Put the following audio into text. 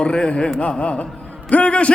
Morena.